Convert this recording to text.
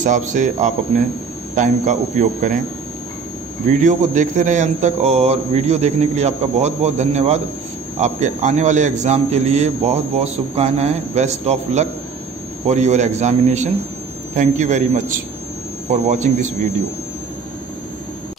हिसाब से आप अपने टाइम का उपयोग करें। वीडियो को देखते रहें अंत तक और वीडियो देखने के लिए आपका बहुत बहुत धन्यवाद। आपके आने वाले एग्ज़ाम के लिए बहुत बहुत शुभकामनाएं। Best of luck for your examination. Thank you very much for watching this video.